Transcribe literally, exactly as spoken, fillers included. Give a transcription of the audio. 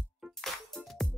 (no speech)